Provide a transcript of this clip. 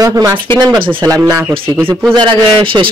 মাছ কিনেন পারছে, আমি না করছি, কইছে পূজার আগে শেষ।